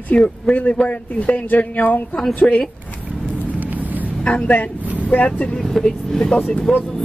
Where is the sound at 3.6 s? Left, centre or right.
Right.